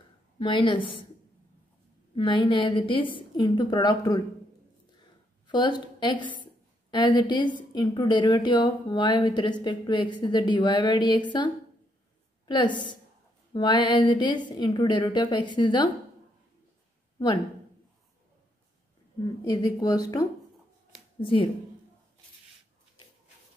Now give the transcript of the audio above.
Minus 9 as it is into product rule. First x as it is into derivative of y with respect to x is the dy by dx plus y as it is into derivative of x is the 1 is equals to 0.